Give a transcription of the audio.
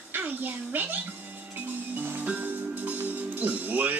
Are you ready?